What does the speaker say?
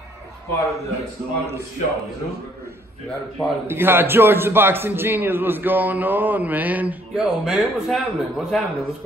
It's part of the show, you know? You got a part of the You got George the Boxing Genius. What's going on, man? Yo, man, what's happening? What's happening? What's